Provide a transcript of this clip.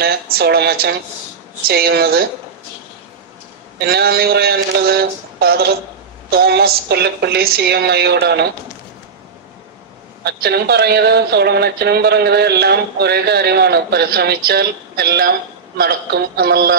സോളമച്ചൻ ചെയ്യുന്നത്. പിന്നെ നന്ദി പറയാനുള്ളത് ഫാദർ തോമസ് കൊല്ലപ്പള്ളി CMIയോടാണ്. അച്ഛനും പറഞ്ഞത്, സോളമൻ അച്ഛനും പറഞ്ഞത് എല്ലാം ഒരേ കാര്യമാണ്, പരിശ്രമിച്ചാൽ എല്ലാം നടക്കും എന്നുള്ള.